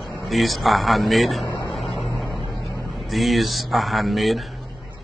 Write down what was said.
These are handmade. These are handmade.